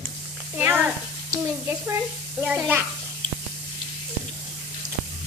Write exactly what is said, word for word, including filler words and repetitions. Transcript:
Now, you mean this one? No, that.